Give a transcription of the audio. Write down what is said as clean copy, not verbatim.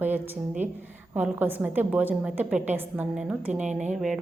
పోయి వచ్చింది. వాళ్ళ కోసం అయితే భోజనం అయితే పెట్టేస్తున్నాను నేను. తినేని వేడి.